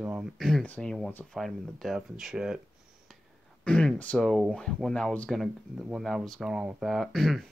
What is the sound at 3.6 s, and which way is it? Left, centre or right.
Speech, centre.